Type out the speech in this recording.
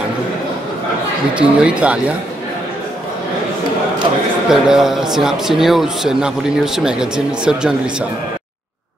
Vitigno Italia, per Sinapsi News e Napoli News Magazine, Sergio Angrisano.